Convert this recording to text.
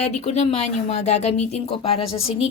Ready ko naman yung mga gagamitin ko para sa sinigang.